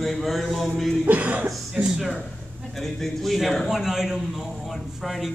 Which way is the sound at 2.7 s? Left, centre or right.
Centre.